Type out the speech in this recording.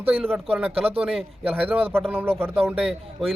ఇల్లు కట్టుకోవాలనే కలతోని ఇలా హైదరాబాద్ పట్టణంలో కడుతూ ఉంటే.